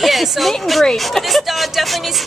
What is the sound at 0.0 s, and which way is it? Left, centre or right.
Speech, centre.